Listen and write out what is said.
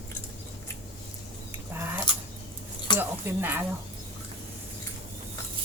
ปาด เหงื่อออกเต็มหน้าแล้ว